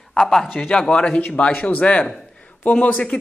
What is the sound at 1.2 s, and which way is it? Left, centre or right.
Speech, left.